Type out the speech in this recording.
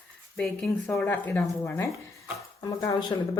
Baking soda ഇടാൻ പോവാണേ. നമുക്ക് ആവശ്യമുള്ളത്.